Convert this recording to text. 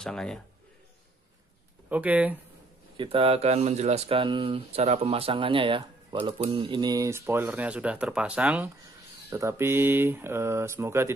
Pemasangannya. Oke, kita akan menjelaskan cara pemasangannya ya. Walaupun ini spoilernya sudah terpasang, tetapi semoga tidak.